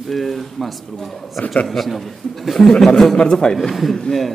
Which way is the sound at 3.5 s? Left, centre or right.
Centre.